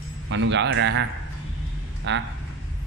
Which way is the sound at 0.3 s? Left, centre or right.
Right.